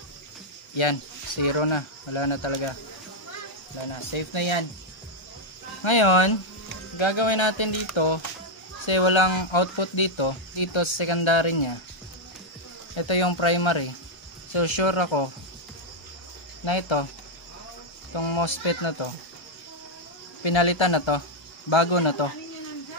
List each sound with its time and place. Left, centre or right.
0.7 s speech: left
3.8 s speech: left
5.9 s speech: left
12.9 s speech: left
16.6 s speech: left
18.1 s speech: left
20.4 s speech: left